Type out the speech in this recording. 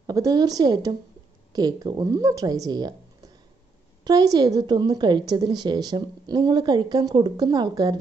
അപ്പോൾ തീർച്ചയായിട്ടും കേക്ക് ഒന്ന് ട്രൈ ചെയ്യുക. ട്രൈ ചെയ്തിട്ടൊന്ന് കഴിച്ചതിന് ശേഷം നിങ്ങൾ കഴിക്കാൻ കൊടുക്കുന്ന ആൾക്കാരുടെ